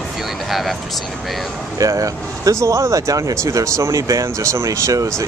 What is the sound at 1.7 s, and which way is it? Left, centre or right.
Speech, right.